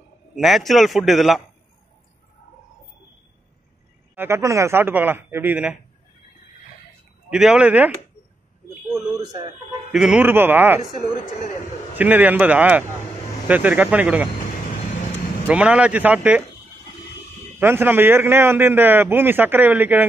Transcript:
Natural food இதெல்லாம். Cut பண்ணுங்க, சாப்பிட்டு பார்க்கலாம் எப்படி இதுன்னு. இது எவ்வளோ? இது இது பூ 100 சார். இது 100 ரூபாவா? பெருசு 100, சின்னது 80. சின்னது 80ஆ? சரி சரி, கட் பண்ணி கொடுங்க. ரொம்ப நாளாச்சு சாப்பிட்டு. ஃப்ரெண்ட்ஸ், நம்ம ஏற்கனவே வந்து இந்த பூமி சர்க்கரை வெள்ளிக்கிழங்கு.